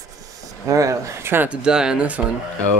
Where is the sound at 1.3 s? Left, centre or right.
Centre.